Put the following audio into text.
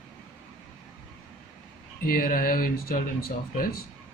Here I have installed in softwares.